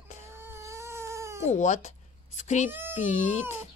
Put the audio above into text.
Кот скрипит.